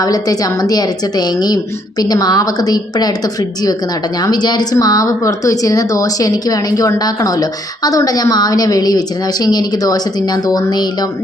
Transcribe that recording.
രാവിലത്തെ ചമ്മന്തി അരച്ച തേങ്ങയും പിന്നെ മാവൊക്കെ ദേ ഇപ്പോഴാണ് ഫ്രിഡ്ജിൽ വെക്കുന്നത് കേട്ടോ. ഞാൻ വിചാരിച്ച് മാവ് പുറത്ത് വെച്ചിരുന്ന ദോശ എനിക്ക് വേണമെങ്കിൽ ഉണ്ടാക്കണമല്ലോ, അതുകൊണ്ടാണ് ഞാൻ മാവിനെ വെളിയിൽ വെച്ചിരുന്നത്. പക്ഷേ എങ്കിൽ എനിക്ക് ദോശ തിന്നാൻ തോന്നുന്നേയില്ല.